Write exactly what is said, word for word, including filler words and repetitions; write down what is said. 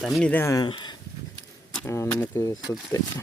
தண்ணி தான் நமக்கு சொத்து.